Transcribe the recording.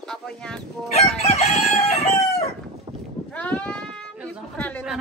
अब यहाँको।